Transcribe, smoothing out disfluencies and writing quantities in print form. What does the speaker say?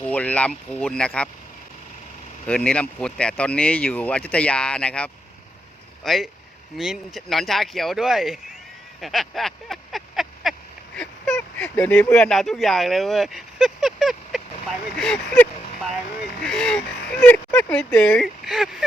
พูนลำพูนนะครับ คืนนี้ลำพูนแต่ตอนนี้อยู่อยุธยานะครับ เอ้ยมีหนอนชาเขียวด้วย เดี๋ยวนี้เพื่อนเอาทุกอย่างเลยเว้ย ไปไม่ถึง ไปไม่ถึง ไม่ถึง